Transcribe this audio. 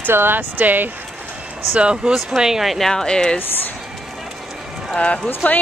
It's the last day. So who's playing right now is... Who's playing?